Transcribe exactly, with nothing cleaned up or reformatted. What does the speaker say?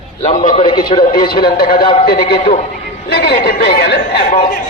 লম্বা করে কিছুটা দিয়েছিলেন, দেখা যাক তিনি কিন্তু লিগেলিটি পেয়ে গেলেন এবং।